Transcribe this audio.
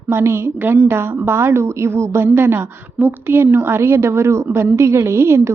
ಮನೆ, ಗಂಡ, ಬಾಳು ಇವು ಬಂಧನ, ಮುಕ್ತಿಯನ್ನು ಅರಿಯದವರು ಬಂದಿಗಳೇ ಎಂದು.